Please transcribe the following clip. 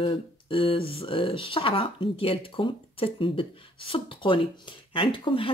الشعرة ديالتكم تتنبت. صدقوني عندكم.